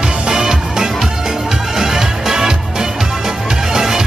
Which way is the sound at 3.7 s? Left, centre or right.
Centre.